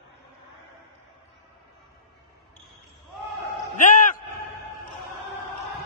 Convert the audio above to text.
Left!